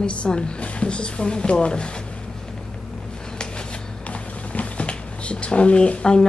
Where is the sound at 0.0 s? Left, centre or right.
Left.